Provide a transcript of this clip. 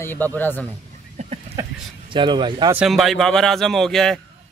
ये बाबर आजम है। चलो भाई, आसिम भाई बाबर आजम हो गया है।